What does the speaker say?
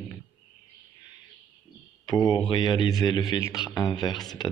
Pour réaliser le filtre inverse,